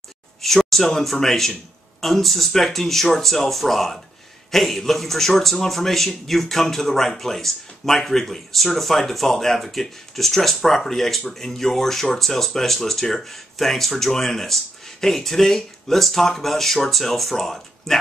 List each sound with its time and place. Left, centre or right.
0.4 s speech: centre